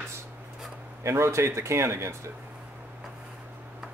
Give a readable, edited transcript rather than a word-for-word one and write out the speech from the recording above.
And rotate the can against it.